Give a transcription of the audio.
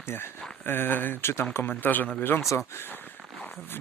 Czytam komentarze na bieżąco.